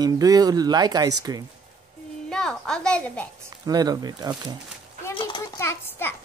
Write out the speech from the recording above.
Do you like ice cream? No, a little bit. A little bit, okay. Let me put that stuff.